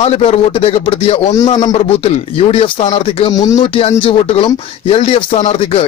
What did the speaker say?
4 പേർ വോട്ട് രേഖപ്പെടുത്തിയ ഒന്നാം നമ്പർ ബൂത്തിൽ UDF സ്ഥാനാർത്ഥിക്ക് 305 വോട്ടുകളും LDF സ്ഥാനാർത്ഥിക്ക്